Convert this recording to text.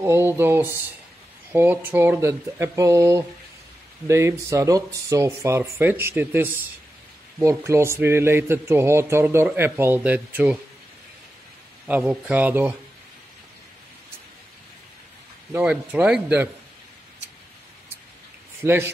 All those hawthorn and apple names are not so far-fetched. It is more closely related to hawthorn or apple than to avocado. Now I'm trying the flesh.